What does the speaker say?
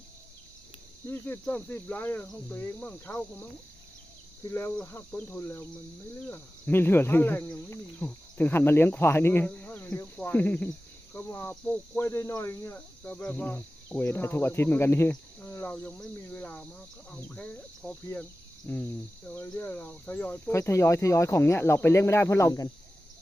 20-30 ไร่อะของตัวเองมั่งเช่าเขามั่งที่แล้วหักต้นทุนแล้วมันไม่เหลือ ไม่เหลือเลย ค่าแรงยังไม่มี ถึงหันมาเลี้ยงควายนี่ไง เออให้มาเลี้ยงควาย ก็มาปลูกกล้วยได้หน่อยอย่างเงี้ยแต่แบบว่า กล้วยได้ทุกอาทิตย์เหมือนกันนี่ เออเรายังไม่มีเวลามากก็เอาแค่พอเพียง อืม แต่ว่าเรียกเราทยอยปลูก ค่อยทยอยทยอยของเนี้ยเราไปเลี้ยงไม่ได้เพราะเรากัน